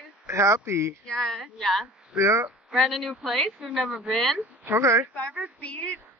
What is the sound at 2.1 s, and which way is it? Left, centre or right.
Speech, right.